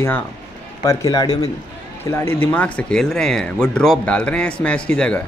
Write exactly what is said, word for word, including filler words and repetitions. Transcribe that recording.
हाँ, पर खिलाड़ियों में खिलाड़ी दिमाग से खेल रहे हैं, वो ड्रॉप डाल रहे हैं स्मैश की जगह।